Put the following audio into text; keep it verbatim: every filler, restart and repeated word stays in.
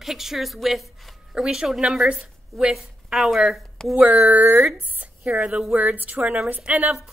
Pictures with, or we showed numbers with our words. Here are the words to our numbers. And of